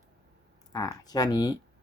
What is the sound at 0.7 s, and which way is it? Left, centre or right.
Speech, centre.